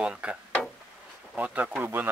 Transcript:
Вот такую бы.